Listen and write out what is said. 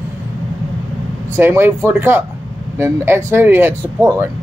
Same way for the Cup. Then Xfinity heads to Portland.